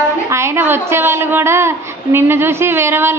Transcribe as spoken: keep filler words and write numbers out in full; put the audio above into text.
అయినా వచ్చే వాళ్ళు కూడా నిన్ను చూసి వేరే వాళ్ళు.